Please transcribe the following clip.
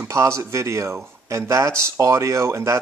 Composite video, and that's audio, and that's